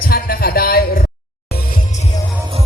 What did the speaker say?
ชั่นนะคะได้